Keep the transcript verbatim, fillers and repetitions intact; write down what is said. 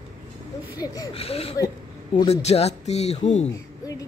ऊपर ऊपर उड़ जाती हूँ। उड़।